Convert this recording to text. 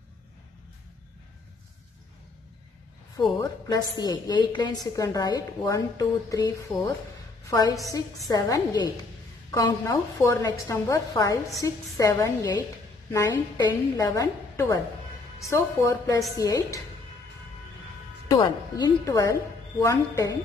4 plus 8. 8 lines you can write. 1, 2, 3, 4, 5, 6, 7, 8. Count now. 4 next number 5, 6, 7, 8, 9, 10, 11, 12. So 4 plus 8, 12. In 12, 1 10.